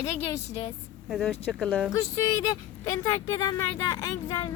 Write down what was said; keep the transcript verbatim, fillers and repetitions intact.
Görüşürüz. Hadi hoşçakalın. Kuş T V'de beni takip edenlerden en güzel.